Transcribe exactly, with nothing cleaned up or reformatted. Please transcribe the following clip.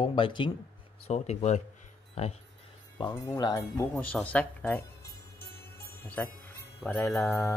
Bốn bảy chín, số tuyệt vời. Đây, vẫn cũng là bốn con sò sắt đấy, sắt. Và đây là.